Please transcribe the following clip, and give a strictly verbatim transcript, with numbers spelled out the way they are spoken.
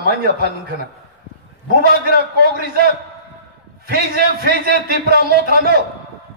Manya phan khana Bubagra kogrijak pheze pheze Tipra Mothano.